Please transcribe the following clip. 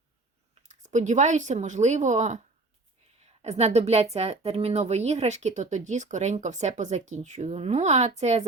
Сподіваюся, можливо, знадобляться терміново іграшки, то тоді скоренько все позакінчую. Ну, а це